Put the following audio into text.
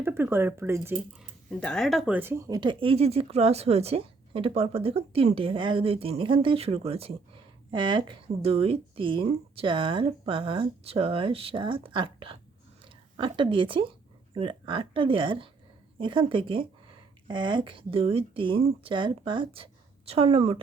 পাপড়ি করার পরে যে দাঁড়াটা করেছি, এটা এই যে যে ক্রস হয়েছে, এটা পরপর দেখুন তিনটে, 1 2 3, এখান থেকে শুরু করেছি, 1 2 3 4 5 6 7 8টা, 8টা দিয়েছি। এবার 8টা দেওয়ার এখান থেকে 1 2 3 4 5 6 নম্বরটা।